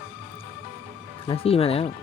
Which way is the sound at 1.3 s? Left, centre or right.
Left.